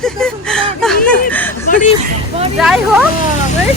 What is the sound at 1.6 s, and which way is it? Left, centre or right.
Speech, left.